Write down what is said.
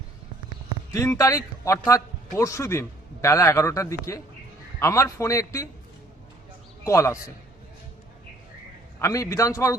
3 তারিখ অর্থাৎ পরশু দিন বেলা 11টার দিকে আমার ফোনে একটি কল আসে। আমি বিধানসভার।